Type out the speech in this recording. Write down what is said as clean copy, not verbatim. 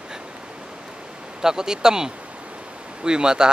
Takut hitam. Wih, matahari.